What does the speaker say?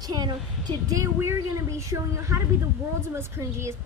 Channel. Today we're going to be showing you how to be the world's most cringiest.